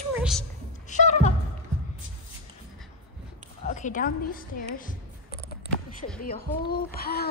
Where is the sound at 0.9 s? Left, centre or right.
Centre.